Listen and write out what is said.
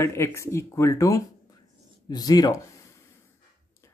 X equal to 0.